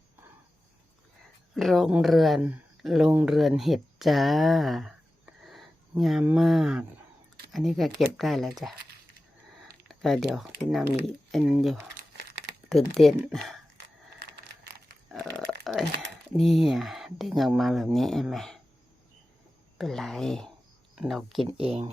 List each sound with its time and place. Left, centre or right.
1.5 s speech: centre
9.9 s speech: centre
15.1 s burping: centre
16.4 s speech: centre
19.8 s speech: centre
21.4 s speech: right